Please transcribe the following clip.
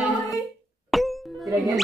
Did I get it?